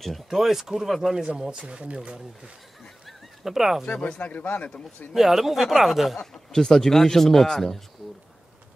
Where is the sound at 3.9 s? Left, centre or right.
Left.